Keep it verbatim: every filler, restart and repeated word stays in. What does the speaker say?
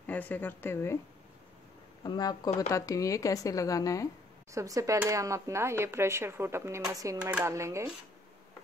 ऐसे करते हुए। अब मैं आपको बताती हूँ ये कैसे लगाना है। सबसे पहले हम अपना ये प्रेशर फुट अपनी मशीन में डाल लेंगे।